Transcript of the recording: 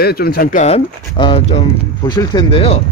좀 잠깐 좀 보실 텐데요.